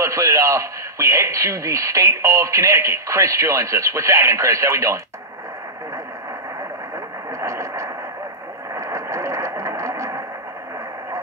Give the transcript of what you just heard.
Let's let it off. We head to the state of Connecticut. Chris joins us. What's happening, Chris? How we doing?